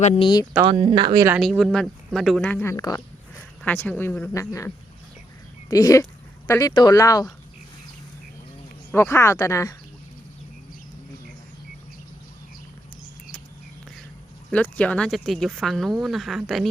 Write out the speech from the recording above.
วันนี้ตอนณเวลานี้วุ้นมาดูหน้างานก่อน พาช่างอุ้ยมาดูหน้างาน ดีตะลิโตเล่า บอกข้าวแต่นะ รถเกี่ยวน่าจะติดอยู่ฝั่งนู้นนะคะ แต่นี่